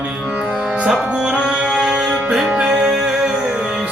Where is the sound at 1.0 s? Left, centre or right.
Centre.